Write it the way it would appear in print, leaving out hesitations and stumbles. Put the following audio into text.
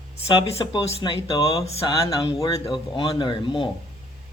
Sabi sa post na ito, saan ang word of honor mo?